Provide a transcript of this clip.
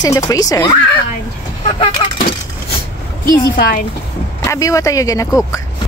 In the freezer. Find. Easy find. Abby, what are you gonna cook?